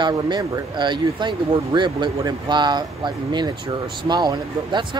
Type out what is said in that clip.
I remember it. You would think the word riblet would imply like miniature or small, and that's